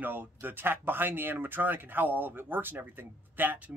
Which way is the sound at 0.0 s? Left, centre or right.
Right.